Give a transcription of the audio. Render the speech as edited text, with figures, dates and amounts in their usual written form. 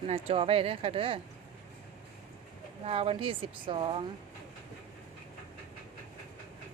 หน้าจอไว้เด้อค่ะเด้อ ลาววันที่ 12